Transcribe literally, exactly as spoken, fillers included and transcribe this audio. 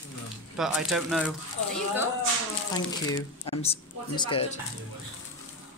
But I don't know. There you go. Thank you. I'm, I'm scared.